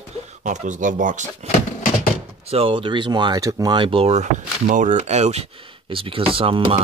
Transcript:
Off goes the glove box. So the reason why I took my blower motor out is because some